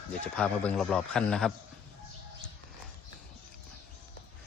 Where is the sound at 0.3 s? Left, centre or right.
Centre.